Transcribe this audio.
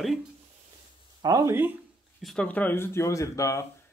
Ali isto tako treba uzeti u obzir da